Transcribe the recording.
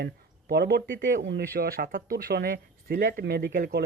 পরবর্তীতে 1977 সনে Sylhet medical college.